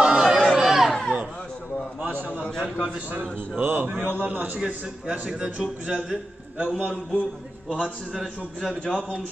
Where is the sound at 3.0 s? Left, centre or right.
Right.